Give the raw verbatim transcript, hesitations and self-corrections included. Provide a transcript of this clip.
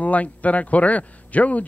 Length and a quarter. Joe.